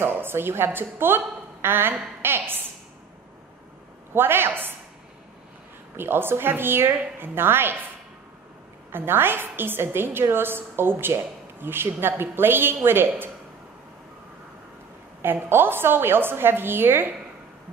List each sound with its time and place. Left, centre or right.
0.0 s a woman's voice: right
4.1 s a woman's voice: right
5.9 s a woman's voice: right
8.9 s a woman's voice: right
15.2 s a woman's voice: right